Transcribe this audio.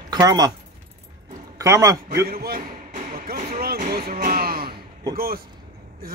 Karma. Karma. But you know what? What comes around goes around. It goes.